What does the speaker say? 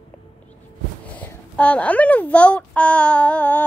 I'm gonna vote.